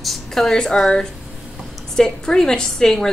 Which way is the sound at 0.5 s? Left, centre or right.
Centre.